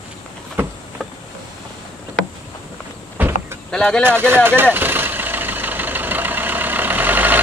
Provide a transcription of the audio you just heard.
चले आगे ले, आगे ले, आगे ले।